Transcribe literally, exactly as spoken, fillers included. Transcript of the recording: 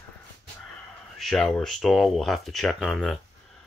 Shower stall. We'll have to check on the